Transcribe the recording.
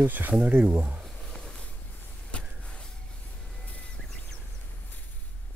よし、離れるわ。